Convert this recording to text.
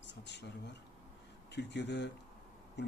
Satışları var. Türkiye'de.